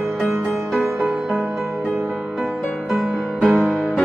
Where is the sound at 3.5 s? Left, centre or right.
Left.